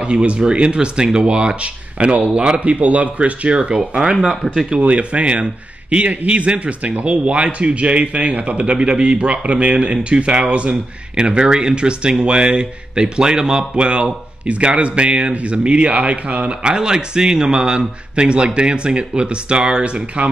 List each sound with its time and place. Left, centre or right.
0.0 s speech: right
4.6 s speech: right